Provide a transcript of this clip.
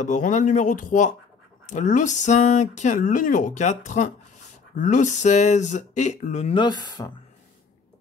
D'abord, on a le numéro 3, le 5, le numéro 4, le 16 et le 9.